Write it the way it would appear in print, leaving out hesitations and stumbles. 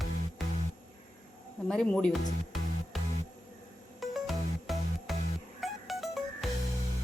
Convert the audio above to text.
இந்த மாதிரி மூடி வச்சு.